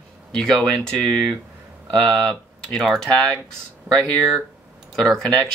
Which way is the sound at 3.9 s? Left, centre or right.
Right.